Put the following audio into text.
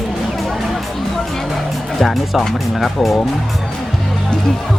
จานที่สองมาถึงแล้วครับผม